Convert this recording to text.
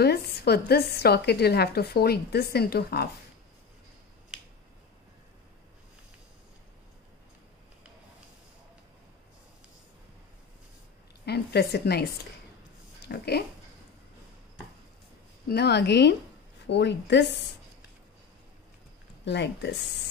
Is for this rocket, you'll have to fold this into half. And press it nicely. Okay. Now again fold this like this.